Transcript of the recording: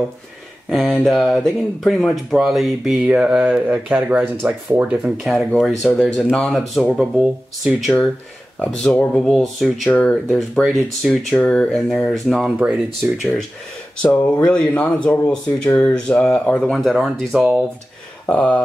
And they can pretty much broadly be categorized into like four different categories. So there's a non-absorbable suture, absorbable suture, there's braided suture, and there's non-braided sutures. So really your non-absorbable sutures are the ones that aren't dissolved.